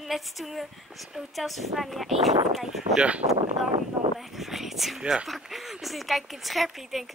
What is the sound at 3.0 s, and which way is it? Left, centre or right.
Speech, right.